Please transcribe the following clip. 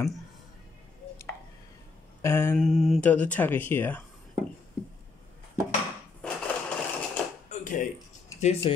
And the tag here. Okay, this